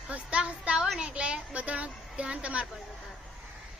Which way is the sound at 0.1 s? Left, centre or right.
Right.